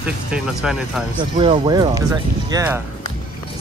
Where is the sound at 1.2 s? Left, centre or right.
Centre.